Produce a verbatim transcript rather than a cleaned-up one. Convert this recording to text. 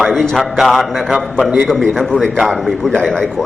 ฝ่ายวิชาการนะครับ วันนี้ก็มีทั้งผู้ในการมีผู้ใหญ่หลายคน